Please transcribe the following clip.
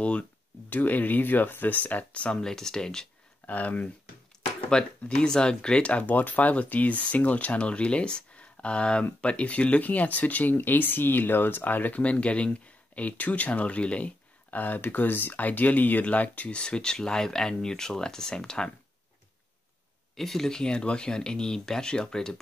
We'll do a review of this at some later stage. But these are great. I bought 5 of these single channel relays. But if you're looking at switching AC loads, I recommend getting a 2-channel relay because ideally you'd like to switch live and neutral at the same time. If you're looking at working on any battery operated